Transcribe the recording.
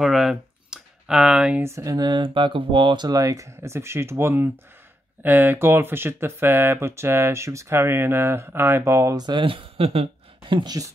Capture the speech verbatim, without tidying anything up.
For her eyes and a bag of water, like as if she'd won uh, goldfish at the fair, but uh, she was carrying her eyeballs and, and just.